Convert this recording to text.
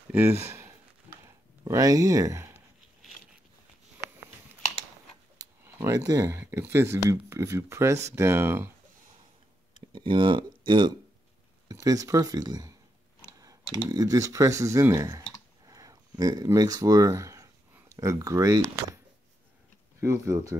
is right here. Right there. It fits. If you press down, you know, it fits perfectly. It just presses in there. It makes for a great fuel filter.